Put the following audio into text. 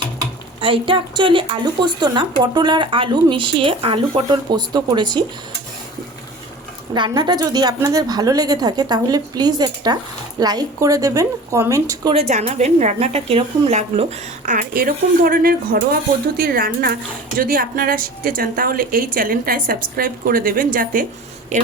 এটা অ্যাকচুয়ালি আলু পোস্ত না, পটল আর আলু মিশিয়ে আলু পটল পোস্ত করেছি। রান্নাটা যদি আপনাদের ভালো লেগে থাকে তাহলে প্লিজ একটা লাইক করে দেবেন, কমেন্ট করে জানাবেন রান্নাটা কীরকম লাগলো। আর এরকম ধরনের ঘরোয়া পদ্ধতির রান্না যদি আপনারা শিখতে চান তাহলে এই চ্যানেলটায় সাবস্ক্রাইব করে দেবেন, যাতে।